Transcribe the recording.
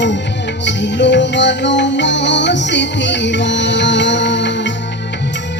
సిలువను మోసితివా.